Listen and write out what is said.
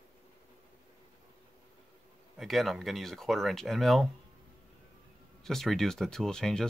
Again, I'm going to use a 1/4 inch endmill just to reduce the tool changes.